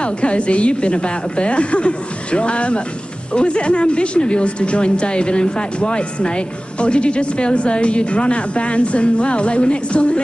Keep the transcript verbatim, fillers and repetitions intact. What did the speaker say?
Well, Cozy, you've been about a bit. Sure. Um, was it an ambition of yours to join Dave and, in fact, Whitesnake, or did you just feel as though you'd run out of bands and, well, they were next on the list?